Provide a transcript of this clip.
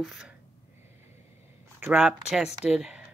Drop tested.